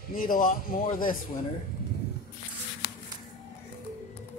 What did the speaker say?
Need a lot more this winter.